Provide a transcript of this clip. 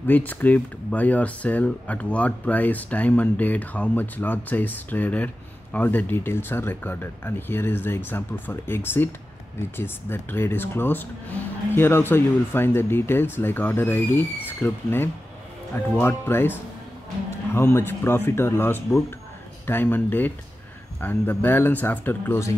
Which script, buy or sell, at what price, time and date, how much lot size traded, all the details are recorded. And here is the example for exit, which is the trade is closed. Here also you will find the details like order ID, script name, at what price, how much profit or loss booked, time and date, and the balance after closing.